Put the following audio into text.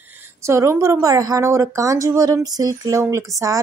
So ரொம்ப ரொம்ப அழகான ஒரு காஞ்சிபுரம் சில்கில் உங்களுக்கு.